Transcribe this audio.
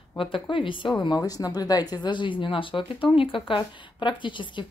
Вот такой веселый малыш. Наблюдайте за жизнью нашего питомника. Практически.